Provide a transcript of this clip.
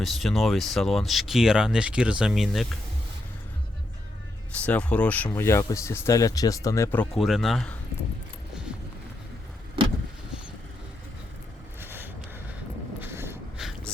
Новий салон, шкіра, не шкірзамінник. Все в хорошому якості, стеля чиста, не прокурена.